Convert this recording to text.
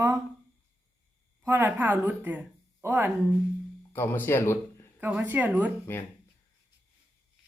พ่อลาดพร้าวหลุดเด้อโอ้อัน เก้ามาเชียร์หลุด เก่ามาเชียร์หลุด แม่น